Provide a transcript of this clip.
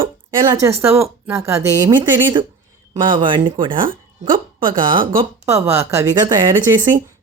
ఎలా చేస్తావో నాకు అదేమీ తెలీదు. మా వాడిని కూడా గొప్పగా గొప్ప కవిగా తయారు చేసి.